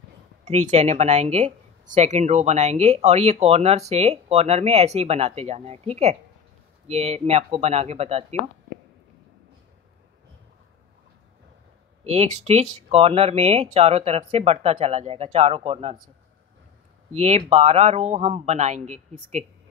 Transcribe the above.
3 चैनें बनाएंगे, second row बनाएंगे और ये कॉर्नर से कॉर्नर में ऐसे ही बनाते जाना है, ठीक है। ये मैं आपको बना के बताती हूँ। एक स्टिच कॉर्नर में चारों तरफ से बढ़ता चला जाएगा, चारों कॉर्नर से। ये 12 रो हम बनाएंगे इसके।